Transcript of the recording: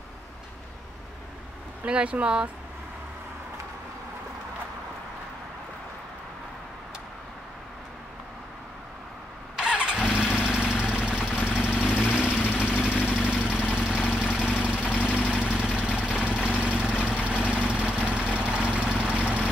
お願いします。